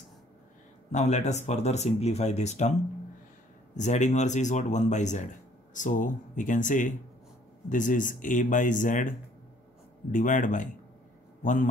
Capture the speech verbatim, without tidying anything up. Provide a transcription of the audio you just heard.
Now let us further simplify this term. Z inverse is what? one by z. So we can say this is a by z divided by one.